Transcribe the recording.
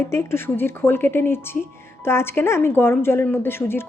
একটু সুজির খোল কেটে নিচ্ছি। তো আজকে না আমি গরম জলের মধ্যে সুজির